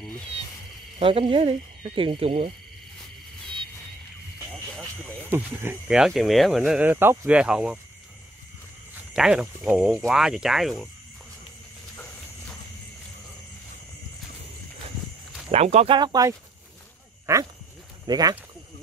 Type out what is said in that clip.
Thôi cắm dế đi, cái kia chung nữa. Cái ớt chè mĩa mà nó tốt ghê hồn không? Trái rồi đâu. Ồ, quá trời trái luôn. Làm có cá lóc ơi. Hả? Được hả?